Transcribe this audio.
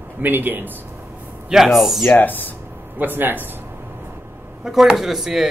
Mini games. Yes. No, yes. What's next? According to the